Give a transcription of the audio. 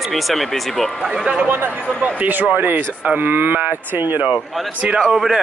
It's been semi-busy, but this ride is a mad thing, you know. See that over there?